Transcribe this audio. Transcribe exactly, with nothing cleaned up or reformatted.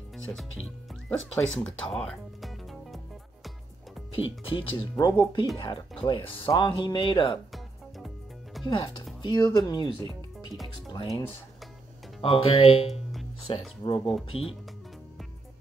Says Pete. Let's play some guitar. Pete teaches Robo Pete how to play a song he made up. You have to feel the music, Pete explains. Okay, says Robo Pete.